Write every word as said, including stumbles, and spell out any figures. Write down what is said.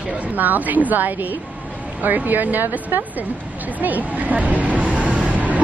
Mild anxiety, or if you're a nervous person, which is me.